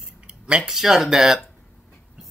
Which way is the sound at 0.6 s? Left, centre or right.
Centre.